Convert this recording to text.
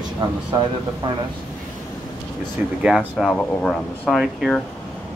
On the side of the furnace, you see the gas valve over on the side here.